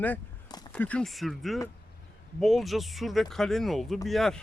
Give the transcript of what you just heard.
Hüküm sürdüğü, bolca sur ve kalenin olduğu bir yer.